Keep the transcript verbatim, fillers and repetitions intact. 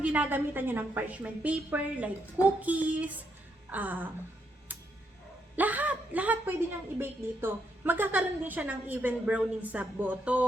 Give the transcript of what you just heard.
Ginagamitan niyo ng parchment paper, like cookies, uh, lahat, lahat pwede niyang i-bake dito. Magkakaroon din siya ng even browning sa bottom.